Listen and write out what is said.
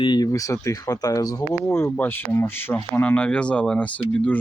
Її висоти хватає з головою. Бачимо, що вона нав'язала на собі дуже.